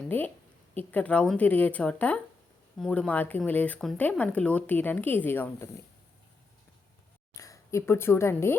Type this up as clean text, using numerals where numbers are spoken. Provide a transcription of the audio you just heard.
ఇక్కడ రౌండ్ తిరిగే చోట 3 మార్కింగ్ వేసుకుంటే మనకి లోతు తీయడానికి ఈజీగా ఉంటుంది. ఇప్పుడు చూడండి.